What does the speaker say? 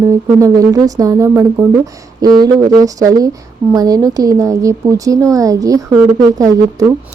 ನಾವೆಲ್ಲರೂ ಸ್ನಾನ ಮಾಡಿಕೊಂಡು 7:30 ಅಷ್ಟರಲ್ಲಿ ಮನೆಯೂ ಕ್ಲೀನಾಗಿ ಪೂಜೆನೂ ಆಗಿ ಹೊರಡಬೇಕಾಗಿತ್ತು.